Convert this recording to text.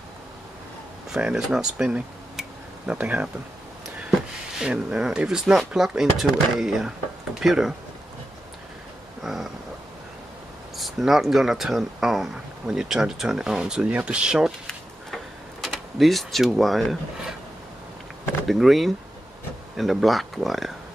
Fan is not spinning, nothing happened. And if it's not plugged into a computer, it's not gonna turn on when you try to turn it on. So you have to short these two wires, the green and the black wire.